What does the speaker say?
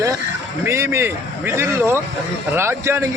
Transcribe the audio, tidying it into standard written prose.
మీ మీ విధుల్లో రాజ్యానికి.